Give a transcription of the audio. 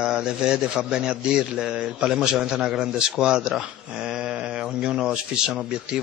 Le vede, fa bene a dirle, il Palermo è sicuramente una grande squadra, ognuno fissa un obiettivo.